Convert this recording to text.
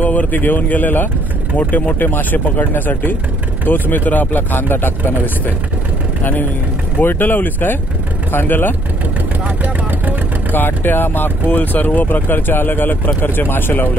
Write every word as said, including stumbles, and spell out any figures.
वरती घेऊन गेलेला मोठे मोठे मासे पकडण्यासाठी, तोच मित्र आपला खांदा टाकताना दिसतोय. आणि बोयट लावलीस काय खांद्याला? काट्या, माकुल, सर्व प्रकारचे अलग अलग प्रकारचे मासे लावले.